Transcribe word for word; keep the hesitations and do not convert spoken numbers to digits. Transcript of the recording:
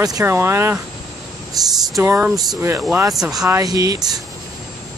North Carolina, storms, we got lots of high heat.